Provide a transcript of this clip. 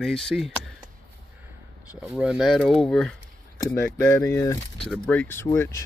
AC. So I run that over, connect that in to the brake switch.